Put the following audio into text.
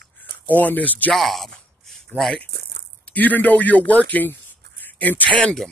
on this job, right? Even though you're working in tandem.